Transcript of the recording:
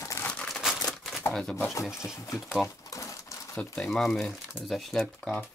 Ale zobaczmy jeszcze szybciutko, co tutaj mamy. Zaślepka.